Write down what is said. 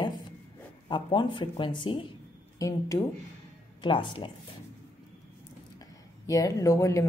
Upon frequency into class length. Here lower limit.